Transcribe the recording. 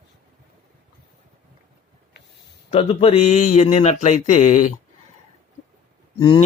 తదుపరి ఎన్నినట్లయితే.